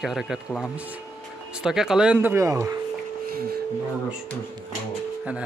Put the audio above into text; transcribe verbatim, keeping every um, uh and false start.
Harakat qilamiz. Usta aka, qalay endi bu yog'i? Xudoga shukur. Ana.